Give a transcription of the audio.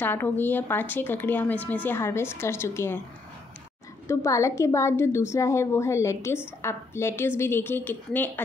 Start हो गई है। 5-6 ककड़ियाँ हम इसमें से हार्वेस्ट कर चुके हैं। तो पालक के बाद जो दूसरा है वो है लेट्यूस। आप लेट्यूस भी देखिए कितने।